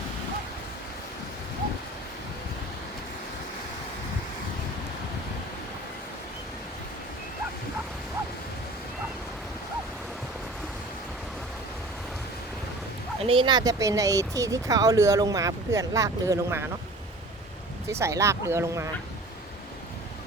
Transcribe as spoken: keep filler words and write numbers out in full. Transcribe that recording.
อันนี้น่าจะเป็นในที่ที่เขาเอาเรือลงมาเพื่อนๆลากเรือลงมาเนาะ ที่ใส่ลากเรือลงมา